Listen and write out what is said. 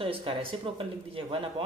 इसका रेसिप्रोकल लिख दीजिए 1 अपॉन।